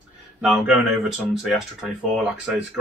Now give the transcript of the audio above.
Now I'm going over to the Astro 24. Like I say, it's